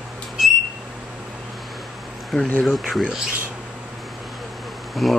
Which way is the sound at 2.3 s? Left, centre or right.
Centre.